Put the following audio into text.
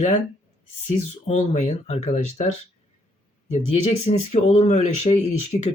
Siz olmayın arkadaşlar. Ya diyeceksiniz ki olur mu öyle şey, ilişki kötü.